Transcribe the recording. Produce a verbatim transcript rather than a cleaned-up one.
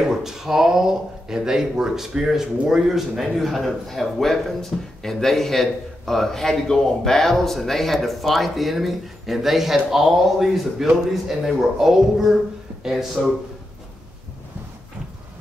Were tall, and they were experienced warriors, and they knew how to have weapons, and they had uh, had to go on battles, and they had to fight the enemy, and they had all these abilities, and they were older, and so.